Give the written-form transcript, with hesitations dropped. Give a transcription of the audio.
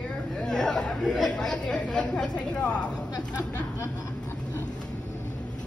Yeah. Everything right there. You don't have to take it off.